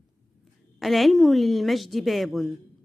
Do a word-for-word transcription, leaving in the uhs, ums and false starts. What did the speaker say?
العلم للمجد باب.